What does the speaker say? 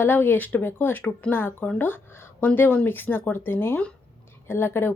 ಪಲಾವ್ಗೆ ಎಷ್ಟು ಬೇಕೋ ಅಷ್ಟು ಉಪ್ಪನ್ನ ಹಾಕ್ಕೊಂಡು ಒಂದೇ ಒಂದು ಮಿಕ್ಸ್ನ ಕೊಡ್ತೀನಿ. ಎಲ್ಲ ಕಡೆ.